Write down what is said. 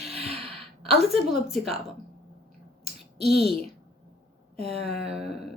Але це було б цікаво. І